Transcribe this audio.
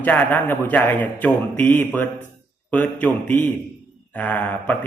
ชา ทหารกัมพูชาก็ยังโจมตี เปิดโจมตี ประเท